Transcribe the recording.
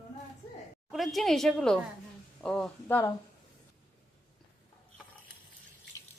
ঠাকুরের জিনিস এগুলো? ও দাঁড়াও।